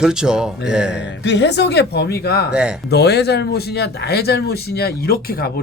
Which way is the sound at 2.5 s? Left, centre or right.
Centre.